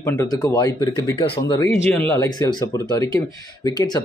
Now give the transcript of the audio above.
பண்ணுறதுக்கு வாய்ப்பு இருக்குது. Because அந்த ரீஜியனில் அலெக்ஸ் ஹேல்ஸை பொறுத்த வரைக்கும் விக்கெட்ஸை